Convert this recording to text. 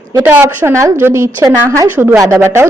এটা অপশনাল, যদি ইচ্ছে না হয় শুধু আদা বাটাও।